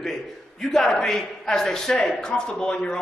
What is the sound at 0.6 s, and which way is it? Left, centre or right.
A man's voice, centre.